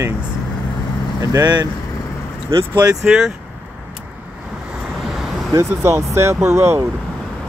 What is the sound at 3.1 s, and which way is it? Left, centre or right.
Speech, centre.